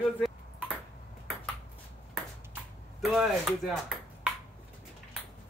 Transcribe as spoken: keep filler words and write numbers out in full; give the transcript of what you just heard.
就这样，对，就这样。